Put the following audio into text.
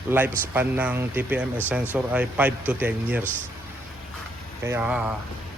Lifespan ng TPMS sensor ay 5 to 10 years. Kaya